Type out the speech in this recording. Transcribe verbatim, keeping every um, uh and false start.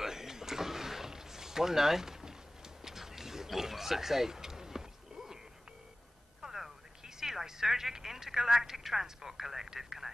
One nine six eight. Hello, the Kisi Lysergic Intergalactic Transport Collective. Can I